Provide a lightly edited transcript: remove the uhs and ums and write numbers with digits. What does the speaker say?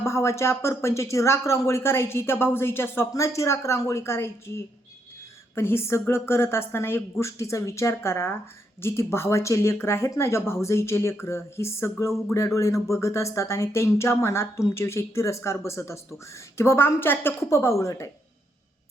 भावाच्या परपंचाची राख रांगोळी करायची, त्या भाऊजाईच्या स्वप्नाची राख रांगोळी करायची. पण हे सगळं करत असताना एक गोष्टीचा विचार करा, जी ती भावाचे लेकरं आहेत ना, ज्या भाऊजाईचे लेकरं, ही सगळं उघड्या डोळ्यानं बघत असतात आणि त्यांच्या मनात तुमच्याविषयी तिरस्कार बसत असतो की बाबा आमच्या आत्या खूप बावळट आहे.